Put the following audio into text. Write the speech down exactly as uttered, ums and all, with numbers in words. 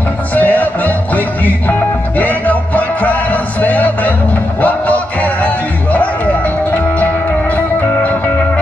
Smell milk with you. Yeah, no point crying on smell milk. What more can I do? Oh yeah.